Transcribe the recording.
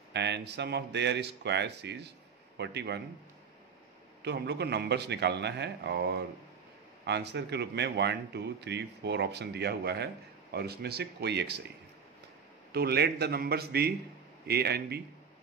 and sum of their squares is 41। तो हम लोग को नंबर्स निकालना है और आंसर के रूप में 1 2 3 4 ऑप्शन दिया हुआ है और उसमें से कोई एक सही है। तो let the numbers be A and B।